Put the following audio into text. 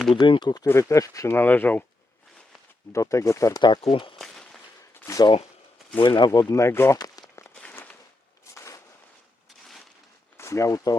Budynku, który też przynależał do tego tartaku, do młyna wodnego. Miał to